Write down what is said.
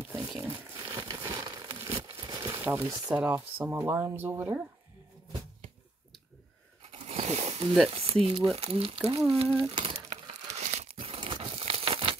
Thinking. Probably set off some alarms over there. So let's see what we got.